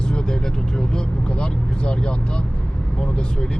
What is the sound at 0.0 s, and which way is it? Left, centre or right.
Vehicle, left.